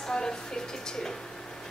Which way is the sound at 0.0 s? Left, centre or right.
Centre.